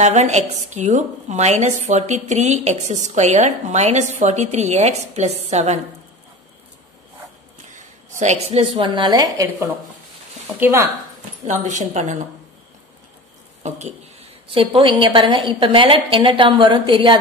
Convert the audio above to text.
7x cube minus 43x squared minus 43x plus 7. So x plus 1 னால எடுக்கணும். ஓகேவா? Long division பண்ணணும். Okay. So இப்போ இங்க பாருங்க, இப்போ மேல என்ன டேர்ம் வரும் தெரியாது.